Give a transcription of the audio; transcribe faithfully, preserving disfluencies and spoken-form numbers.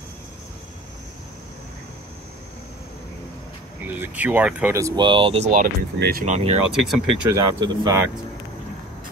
And there's a Q R code as well. There's a lot of information on here. I'll take some pictures after the fact.